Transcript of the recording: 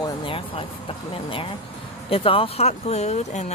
In there, so I stuck them in there. It's all hot glued, and